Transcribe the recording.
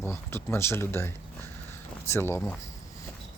Бо тут менше людей в цілому.